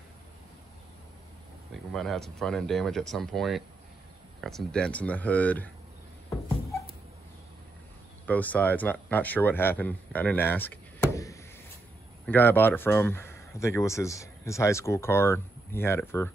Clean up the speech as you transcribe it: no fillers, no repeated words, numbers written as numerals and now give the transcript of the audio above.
I think we might have had some front end damage at some point. Got some dents in the hood. Both sides, not sure what happened. I didn't ask. The guy I bought it from, I think it was his high school car. He had it for